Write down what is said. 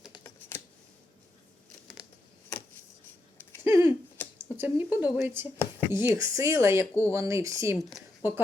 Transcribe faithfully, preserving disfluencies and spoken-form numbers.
Оце мені подобається. Їх сила, яку вони всім показують.